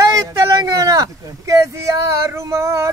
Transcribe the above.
Telangana KCR.